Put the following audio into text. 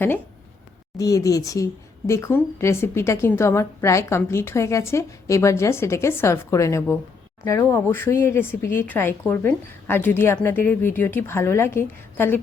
এখানে দিয়ে দিয়েছি। দেখুন, রেসিপিটা কিন্তু আমার প্রায় কমপ্লিট হয়ে গেছে। এবার জাস্ট এটাকে সার্ভ করে নেব। আপনারাও অবশ্যই এই রেসিপিটি ট্রাই করবেন। আর যদি আপনাদের এই ভিডিওটি ভালো লাগে তাহলে